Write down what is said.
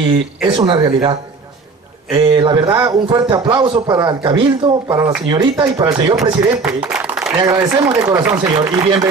Y es una realidad. La verdad, un fuerte aplauso para el Cabildo, para la señorita y para el señor presidente. Le agradecemos de corazón, señor, y bienvenido.